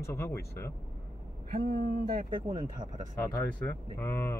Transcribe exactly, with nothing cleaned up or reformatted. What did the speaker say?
참석하고 있어요? 한 달 빼고는 다 받았습니다. 아, 다 했어요? 네. 아.